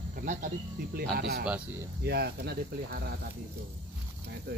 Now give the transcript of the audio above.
Karena tadi dipelihara. Antisipasi ya. Ya, karena dipelihara tadi itu. Nah, itu.